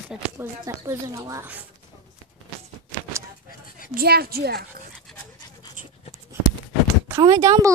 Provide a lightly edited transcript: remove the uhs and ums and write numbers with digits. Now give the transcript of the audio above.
That wasn't a laugh. Jack Jack. Comment down below.